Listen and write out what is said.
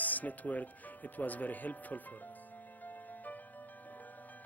Network, it was very helpful for us.